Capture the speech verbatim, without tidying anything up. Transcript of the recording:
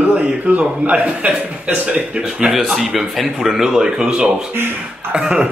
Nødder i kødsovsen? Nej, det passer ikke. Jeg skulle lige at sige, hvem fanden putter nødder i kødsovs?